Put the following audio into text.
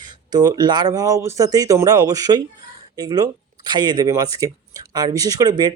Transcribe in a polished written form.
তো লার্ভা অবস্থাতেই তোমরা অবশ্যই এগুলো খাইয়ে দেবে মাছকে। আর বিশেষ করে বেড।